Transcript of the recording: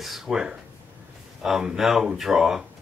Square. Now draw.